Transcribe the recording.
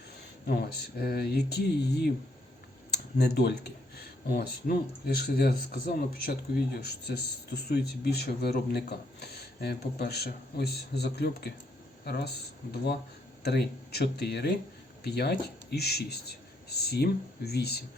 Ось, які її недоліки? Ось, ну, я ж сказав на початку відео, що це стосується більше виробника. По-перше, ось закльопки. Раз, два, три, чотири, п'ять і шість, сім, вісім.